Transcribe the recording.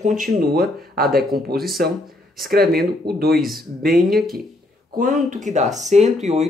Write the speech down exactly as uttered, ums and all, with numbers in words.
Continua a decomposição escrevendo o dois bem aqui. Quanto que dá cento e oito?